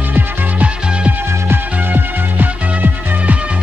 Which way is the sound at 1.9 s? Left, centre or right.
Right.